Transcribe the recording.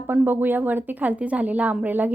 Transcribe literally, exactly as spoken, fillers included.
आपण बघूया वरती खालती झालेला अम्ब्रेला.